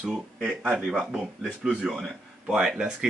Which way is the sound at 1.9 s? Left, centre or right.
Centre.